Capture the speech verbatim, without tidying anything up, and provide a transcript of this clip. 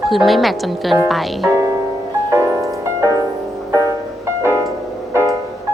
พื้นไม่ matte จนเกินไป